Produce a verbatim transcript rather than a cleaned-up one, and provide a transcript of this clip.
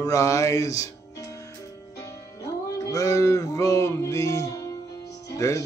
Eyes. Beautiful the.